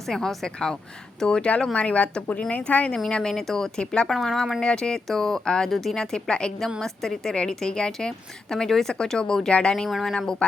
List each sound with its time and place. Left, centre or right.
0.0 s a woman's voice: centre
4.1 s a woman's voice: centre